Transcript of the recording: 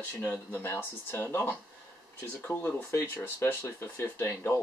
Let you know that the mouse is turned on, which is a cool little feature, especially for $15.